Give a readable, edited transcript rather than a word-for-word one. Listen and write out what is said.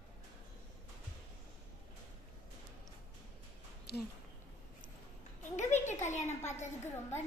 எங்க வீட்டு கல்யாணம் பார்த்ததுக்கு ரொம்ப.